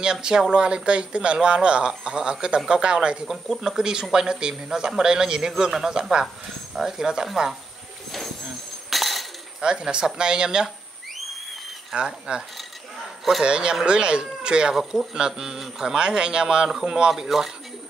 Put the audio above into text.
Anh em treo loa lên cây, tức là loa nó ở cái tầm cao cao này thì con cút nó cứ đi xung quanh nó tìm thì nó dẫm vào đây, nó nhìn thấy gương là nó dẫm vào. Đấy thì nó dẫm vào. Ừ. Đấy thì là sập ngay anh em nhé. Đấy, này. Có thể anh em lưới này chòe và cút là thoải mái thì anh em không lo bị lọt.